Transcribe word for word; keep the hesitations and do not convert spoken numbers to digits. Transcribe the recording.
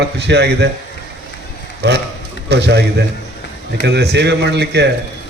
ಖುಷಿಯಾಗಿದೆ, ಬಹಳ ಸಂತೋಷ ಆಗಿದೆ. ಯಾಕಂದರೆ ಸೇವೆ ಮಾಡಲಿಕ್ಕೆ.